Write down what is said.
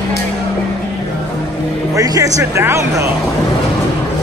Well, you can't sit down though.